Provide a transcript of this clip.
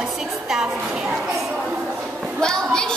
6,000 cans. Well, this